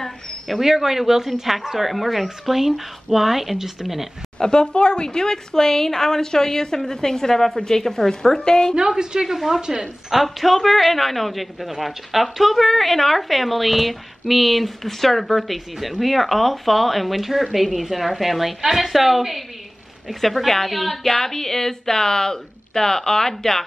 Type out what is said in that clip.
Yeah, we are going to Wilton Tack Store and we're going to explain why in just a minute. Before we do explain, I want to show you some of the things that I bought for Jacob for his birthday. No, because Jacob watches. October, and I know Jacob doesn't watch. October in our family means the start of birthday season. We are all fall and winter babies in our family. I'm a spring baby. Except for Gabby. Gabby is the odd duck.